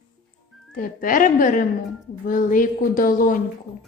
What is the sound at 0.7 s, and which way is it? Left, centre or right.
A woman's voice, centre.